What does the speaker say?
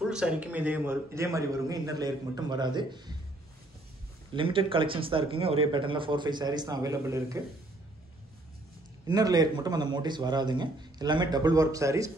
Full சாரிக்குமே இதே மாதிரி வருங்க. இன்னர் லேயருக்கு மட்டும் வராது. லிமிடெட் கலெக்ஷன்ஸ் தான் இருக்குங்க. ஒரே பேட்டர்னில் 4-5 சாரீஸ் தான் அவைலபிள் இருக்குது. இன்னர் லேயருக்கு மட்டும் அந்த மோட்டிவ்ஸ் வராதுங்க. எல்லாமே டபுள் வார்ப் சாரீஸ்.